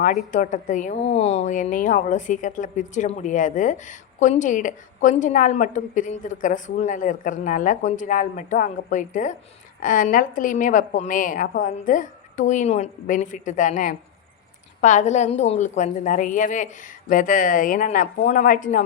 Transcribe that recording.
மாடித்தோட்டத்தையும் என்னையும் அவ்வளோ சீக்கிரத்தில் பிரிச்சிட முடியாது. கொஞ்ச நாள் மட்டும் பிரிந்திருக்கிற சூழ்நிலை இருக்கிறதுனால கொஞ்ச நாள் மட்டும் அங்கே போயிட்டு நிலத்துலையுமே வைப்போமே, அப்போ வந்து 2 in 1 benefit தானே. இப்போ அதுலேருந்து உங்களுக்கு வந்து நிறையவே விதை, ஏன்னா நான் போன வாட்டி நான்.